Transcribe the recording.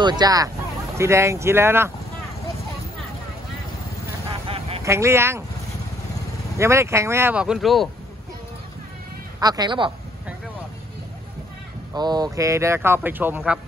จ้าสีแดงชี้แล้วเนาะ แข่งหรือยัง ยังไม่ได้แข่งไหมบอกคุณครู เอาแข่งแล้วบอก แข่งได้บอก โอเคเดี๋ยวเข้าไปชมครับ